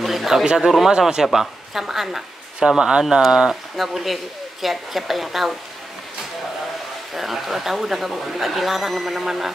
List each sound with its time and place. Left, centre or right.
0.0 s speech: centre
2.6 s speech: right
3.7 s speech: centre
7.2 s speech: centre